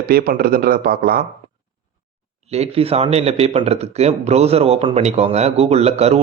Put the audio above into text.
பே பண்ணுறதுன்றதை பார்க்கலாம். Late fees ஆன்லைனில் பே பண்ணுறதுக்கு ப்ரௌசர் ஓப்பன் பண்ணிக்கோங்க. கூகுளில்.